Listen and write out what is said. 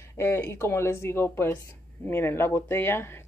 Y como les digo, pues miren la botella.